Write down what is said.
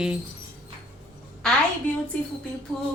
Hi beautiful people.